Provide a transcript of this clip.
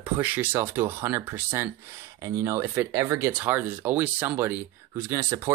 Push yourself to 100%. And you know, if it ever gets hard, there's always somebody who's going to support.